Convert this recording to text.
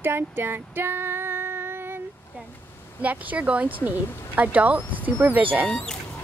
Dun dun dun. Dun. Next, you're going to need adult supervision.